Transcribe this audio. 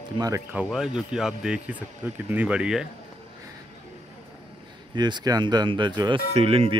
प्रतिमा रखा हुआ है, जो कि आप देख ही सकते हो कितनी बड़ी है। ये इसके अंदर अंदर जो है शिवलिंग।